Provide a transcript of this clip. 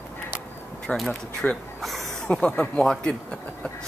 I'm trying not to trip while I'm walking.